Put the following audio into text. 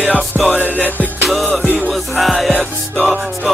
It all started at the club, he was high as a star.